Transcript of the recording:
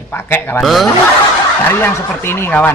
Pakai kawan. Cari yang seperti ini kawan.